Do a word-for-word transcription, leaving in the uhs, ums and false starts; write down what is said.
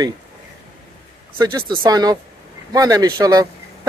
So just to sign off, my name is Shola.